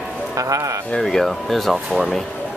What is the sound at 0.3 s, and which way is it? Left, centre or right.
Speech, right.